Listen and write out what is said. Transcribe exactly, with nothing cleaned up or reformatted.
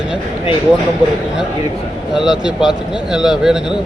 Phone number இருக்குங்க. இருக்கு. எல்லாத்தையும் பார்த்துங்க. எல்லாம் வேணுங்கிற.